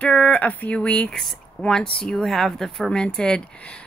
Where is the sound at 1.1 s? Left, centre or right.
Centre.